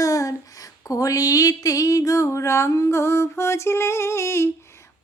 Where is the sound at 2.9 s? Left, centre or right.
Left.